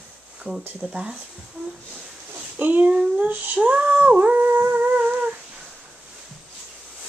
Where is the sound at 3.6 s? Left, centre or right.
Right.